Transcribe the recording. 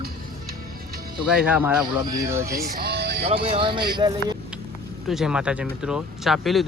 તો ગાઈસ, આ મારા બ્લોગ જોઈ રહ્યો છે. ચલો ભાઈ, હવે અમે વિદાય લઈએ. તો જય માતાજી મિત્રો, ચા પી લીધો.